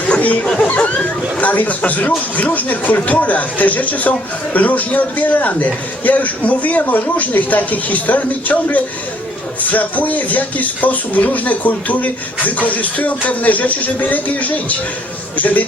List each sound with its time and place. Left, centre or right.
0.4 s speech: centre
0.7 s a man's voice: left